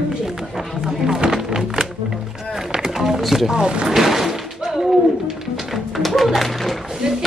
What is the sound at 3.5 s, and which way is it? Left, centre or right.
Speech, right.